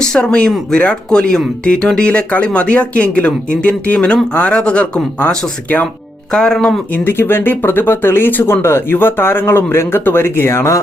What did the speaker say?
ശർമ്മയും വിരാട് കോഹ്ലിയും T20യിലെ കളി മതിയാക്കിയെങ്കിലും ഇന്ത്യൻ ടീമിനും ആരാധകർക്കും ആശ്വസിക്കാം. കാരണം ഇന്ത്യക്ക് വേണ്ടി പ്രതിഭ തെളിയിച്ചുകൊണ്ട് യുവതാരങ്ങളും രംഗത്ത് വരികയാണ്.